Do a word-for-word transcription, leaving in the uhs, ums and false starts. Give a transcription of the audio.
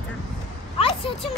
Ay saçım.